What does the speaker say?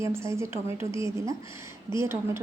সাইজের টমেটো দিয়ে দিলাম। দিয়ে টমেটো।